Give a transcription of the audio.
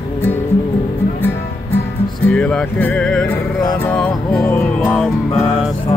Siellä kerran aholla mä.